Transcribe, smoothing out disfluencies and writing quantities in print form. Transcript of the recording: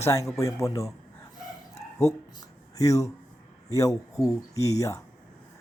Basahin ko po yung pondo. Hook, Hu, Yaw, Hu, Yiya.